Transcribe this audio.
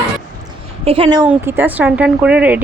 এখানে অঙ্কিতা স্নান টান করে রেডি।